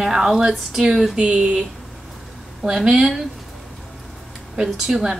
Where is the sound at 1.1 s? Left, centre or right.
Right.